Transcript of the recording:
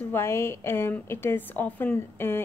Why it is often